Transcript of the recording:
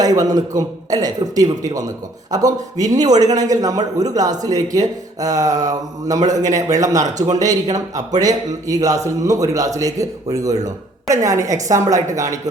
ആയി വന്ന് നിൽക്കും അല്ലേ? 50-50 വന്ന് നിൽക്കും. അപ്പം വിന്നി ഒഴുകണമെങ്കിൽ നമ്മൾ ഒരു ഗ്ലാസ്സിലേക്ക് നമ്മൾ ഇങ്ങനെ വെള്ളം നിറച്ചുകൊണ്ടേയിരിക്കണം. അപ്പോഴേ ഈ ഗ്ലാസ്സിൽ നിന്നും ഒരു ഗ്ലാസ്സിലേക്ക് ഒഴുകുകയുള്ളൂ. ഇവിടെ ഞാൻ എക്സാമ്പിളായിട്ട് കാണിക്കുന്നു.